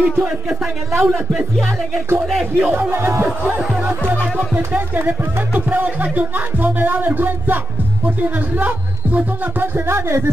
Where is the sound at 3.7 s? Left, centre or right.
Right.